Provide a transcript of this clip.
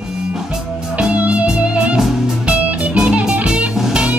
(no speech)